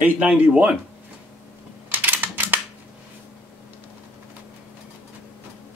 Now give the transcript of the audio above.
891.